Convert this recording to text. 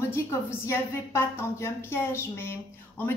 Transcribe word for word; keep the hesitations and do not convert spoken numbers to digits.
On me dit que vous n'y avez pas tendu un piège, mais on me